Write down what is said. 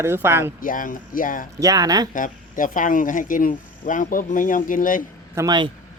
หรือฟาง ยางยา หญ้านะ ครับ แต่ฟางให้กินวางปุ๊บไม่ยอมกินเลย ทำไม?